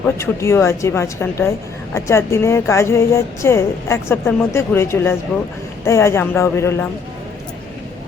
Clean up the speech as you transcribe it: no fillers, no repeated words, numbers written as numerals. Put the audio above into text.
ছুটিও আছে মাঝখানটায়, আর 4 দিনের কাজ হয়ে যাচ্ছে, এক সপ্তাহের মধ্যে ঘুরে চলে আসবো। তাই আজ আমরাও বেরোলাম।